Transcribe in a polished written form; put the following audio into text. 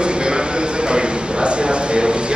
Integrantes de este cabildo. Gracias, oficial.